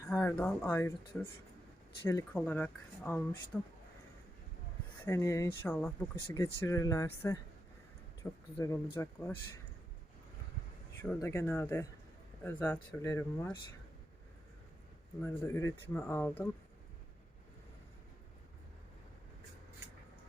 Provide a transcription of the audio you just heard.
Her dal ayrı tür. Çelik olarak almıştım. Seneye inşallah bu kışı geçirirlerse çok güzel olacaklar. Şurada genelde özel türlerim var. Bunları da üretime aldım.